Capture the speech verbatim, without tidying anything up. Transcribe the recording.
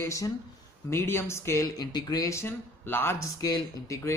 Medium scale integration, large scale integration.